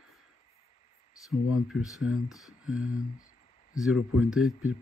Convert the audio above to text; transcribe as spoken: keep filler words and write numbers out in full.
So one percent and zero point eight.